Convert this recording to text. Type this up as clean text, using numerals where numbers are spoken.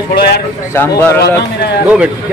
સાંભાર અલગ. 2 મિનિટ.